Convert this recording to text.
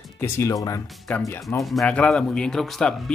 que sí logran cambiar, ¿no? Me agrada muy bien, creo que está